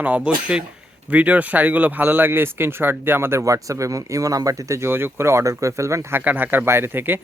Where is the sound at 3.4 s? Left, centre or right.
Right.